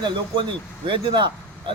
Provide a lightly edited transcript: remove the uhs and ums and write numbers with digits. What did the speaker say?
લોકોની વેદના.